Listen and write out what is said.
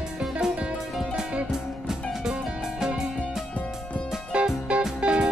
(no speech)